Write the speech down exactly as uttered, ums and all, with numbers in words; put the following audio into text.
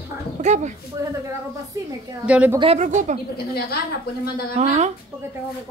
¿Por qué, pues? Porque siento que la ropa sí me queda. Yo le ¿por qué se preocupa? ¿Y por qué no le agarra? Pues le manda a agarrar. Ajá. Porque tengo que